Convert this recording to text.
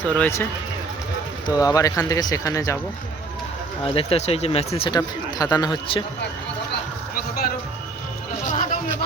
তো রয়েছে, তো আবার এখান থেকে সেখানে যাব। আর দেখতে পাচ্ছ এই যে machine set up থাতানো হচ্ছে।